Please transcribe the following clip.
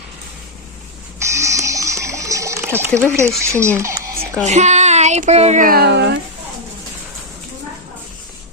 Так, ти виграєш чи ні? Цікаво. Хай, програла.